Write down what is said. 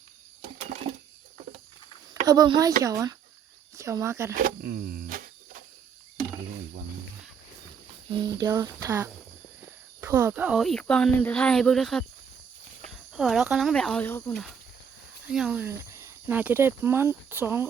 เอาเบิ่งห้อยเขียวอะเขียวมากัน อืม ไปลงอีกวัน นี่เดี๋ยวถ้า พ่อไปเอาอีกวังหนึ่งเดี๋ยวถ่ายให้เบิ่งด้วยครับ พ่อเรากำลังไปเอาอยู่ครับคุณนะ อันยังน่าจะได้ประมาณสอง